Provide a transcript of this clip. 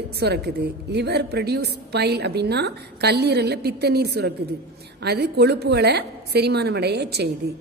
சுரக்குது. Liver produce file அப்படின்னா கல்லீரல்ல பித்த நீர் சுரக்குது. அது கொழுப்புகளை செரிமானம் அடைய செய்யுது.